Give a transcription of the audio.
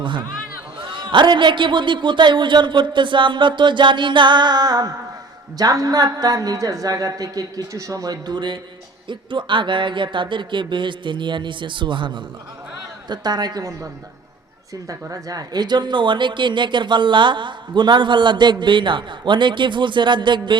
আরে নেকি বদি কোথায় ওজন করতেছে আমরা তো জানি না। জান্নাত তার নিজের জায়গা থেকে কিছু সময় দূরে একটু আগায় গিয়ে তাদেরকে বেহেশতে নিয়ে নিছে। সুবহানাল্লাহ। তো তারা কেমন বান্দা চিন্তা করা যায়। এই জন্য অনেকে নেকের পাল্লা গুনার পাল্লা দেখবেই না, অনেকে ফুলসেরাত দেখবে।